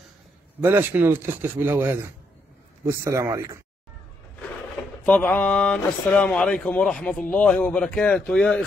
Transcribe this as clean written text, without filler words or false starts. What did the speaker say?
بلاش منه التختخ بالهواء هذا. والسلام عليكم. طبعا السلام عليكم ورحمة الله وبركاته يا.